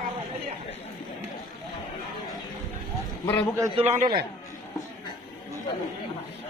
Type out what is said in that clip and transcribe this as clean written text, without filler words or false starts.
Mara buka tulang dulu.